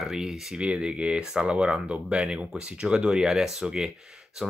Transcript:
Si vede che sta lavorando bene con questi giocatori adesso che sono